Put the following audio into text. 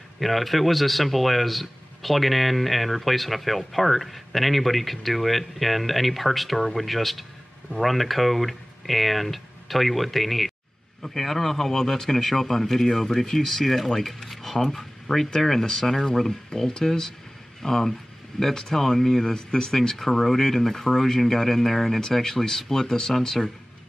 You know, if it was as simple as plugging in and replacing a failed part, then anybody could do it, and any part store would just run the code and tell you what they need. Okay, I don't know how well that's going to show up on video, but if you see that like hump right there in the center where the bolt is, that's telling me that this thing's corroded and the corrosion got in there and it's actually split the sensor.